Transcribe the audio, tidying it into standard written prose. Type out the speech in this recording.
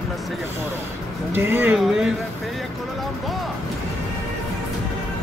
Damn, man.